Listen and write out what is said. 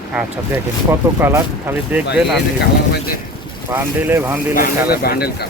আচ্ছা, দেখেন কত কালার, খালি দেখবেন আর কালার। বান্ডিলে বান্ডিলে colour. Bundle colour.